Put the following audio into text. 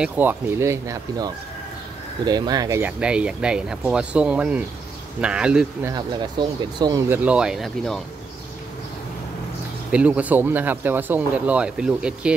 คอกนี่เลยนะครับพี่น้อง ผู้ใดมาก็อยากได้อยากได้นะครับ เพราะว่าทรงมันหนาลึกนะครับ แล้วก็ทรงเป็นทรงเลือดลอยนะครับพี่น้อง เป็นลูกผสมนะครับ แต่ว่าทรงเลือดลอยเป็นลูก SK